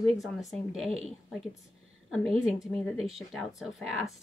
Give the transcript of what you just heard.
Wigs on the same day. Like, it's amazing to me that they shipped out so fast.